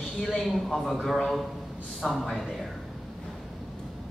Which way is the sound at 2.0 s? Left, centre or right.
Centre.